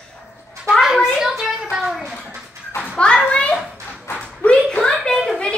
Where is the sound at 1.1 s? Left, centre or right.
Centre.